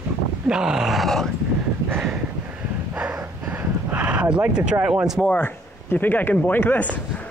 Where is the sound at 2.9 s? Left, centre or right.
Centre.